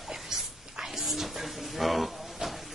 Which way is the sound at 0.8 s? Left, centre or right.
Centre.